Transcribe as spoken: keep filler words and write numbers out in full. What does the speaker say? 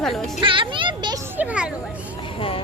ভালোবাসি। আমি বেশি ভালোবাসি। হ্যাঁ।